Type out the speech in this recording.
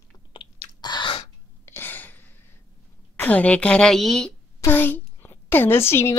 これからいっぱい楽しみ。